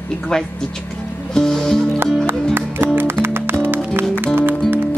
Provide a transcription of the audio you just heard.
И гвоздичкой.